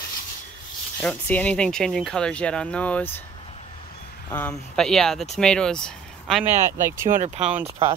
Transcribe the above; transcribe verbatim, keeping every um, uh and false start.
I don't see anything changing colors yet on those. Um, but yeah, the tomatoes, I'm at like two hundred pounds processed.